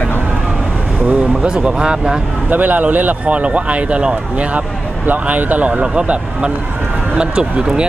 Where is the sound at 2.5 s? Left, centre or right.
Right.